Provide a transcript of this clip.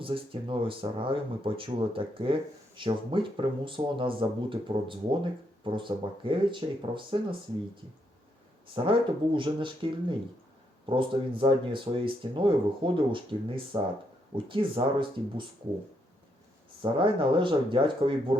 За стіною сараю ми почули таке, що вмить примусило нас забути про дзвоник, про Собакевича і про все на світі. Сарай то був уже не шкільний, просто він задньою своєю стіною виходив у шкільний сад, у ті зарості бузку. Сарай належав дядькові.